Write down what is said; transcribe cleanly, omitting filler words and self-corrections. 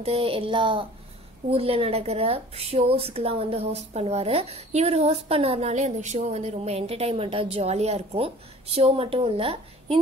எல்லா ஊரில் நடக்கிற ஷோஸ்க்கெலாம் வந்து ஹோஸ்ட் பண்ணுவார். இவர் ஹோஸ்ட் பண்ணார்னாலே அந்த ஷோ வந்து ரொம்ப என்டர்டைன்மெண்ட்டாக ஜாலியாக இருக்கும். ஷோ மட்டும் இல்லை.